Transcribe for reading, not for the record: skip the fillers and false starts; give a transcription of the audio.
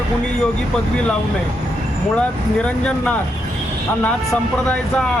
कुणी योगी पदवी लावू नये. मुळात निरंजन नाथ हा नाथ संप्रदायाचा.